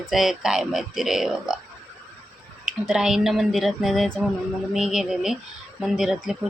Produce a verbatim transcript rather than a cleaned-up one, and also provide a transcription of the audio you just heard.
आहे काय माहिती रे बाबा. तर आईंना मंदिरात नाही जायचं म्हणून मग मी गेलेले मंदिरातले.